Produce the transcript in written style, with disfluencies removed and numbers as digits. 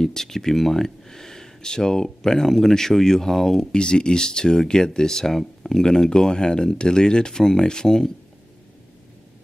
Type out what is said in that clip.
Need to keep in mind. So right now I'm going to show you how easy it is to get this app. I'm going to go ahead and delete it from my phone.